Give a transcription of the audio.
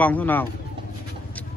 Bang thu nau.